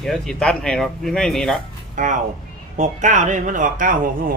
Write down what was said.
เดี๋ยวสิตัดให้หรอกอยู่ในนี้ละ 969นี่มันออก96คือ